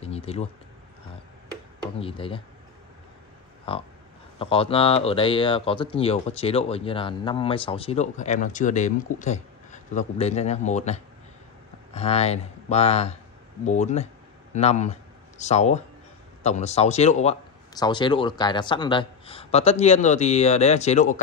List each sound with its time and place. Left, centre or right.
0.0 s a sound: centre
2.0 s speech: centre
3.7 s speech: centre